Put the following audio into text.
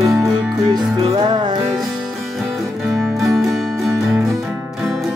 Blue crystal eyes.